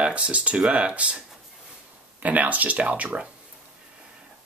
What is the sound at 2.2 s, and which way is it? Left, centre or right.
Speech, right.